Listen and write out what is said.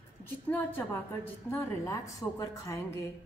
जितना चबाकर, जितना रिलैक्स होकर खाएंगे।